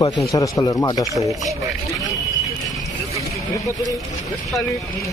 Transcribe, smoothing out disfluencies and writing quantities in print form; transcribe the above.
સરસ કલરમાં 1801. 31, 41.